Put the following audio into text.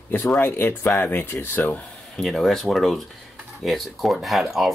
It's right at 5 inches. So, you know, that's one of those, yes, according to how the